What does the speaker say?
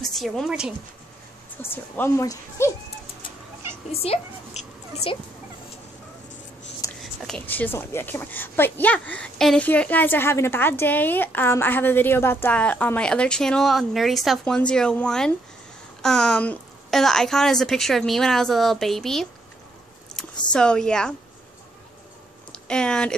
See her one more time. Let's go see her one more time. Hey! You see her? You see her? Okay, she doesn't want to be on camera. But yeah, and if you guys are having a bad day, I have a video about that on my other channel, on Nerdy Stuff 101. And the icon is a picture of me when I was a little baby. So yeah. And